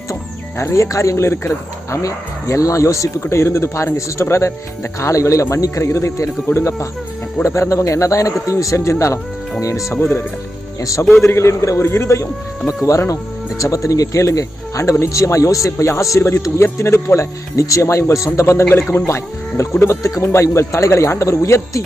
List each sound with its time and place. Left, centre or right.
0.6 s speech: left
9.9 s speech: left
10.8 s speech: left
11.3 s speech: left
17.2 s speech: left
20.2 s speech: left